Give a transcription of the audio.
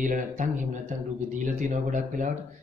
දීලා නැත්නම්, එහෙම නැත්නම් රූපේ දීලා තියෙනවා ගොඩක් වෙලාවට.